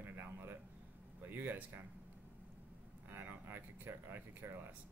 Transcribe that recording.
Gonna download it, but you guys can. I could care less.